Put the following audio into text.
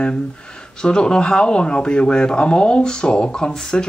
So I don't know how long I'll be away, but I'm also considering.